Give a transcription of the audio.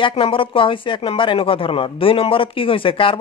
1 নম্বৰত কোৱা হৈছে, 1 নম্বৰ এনেকুৱা ধৰণৰ। 2 নম্বৰত কি কৈছে?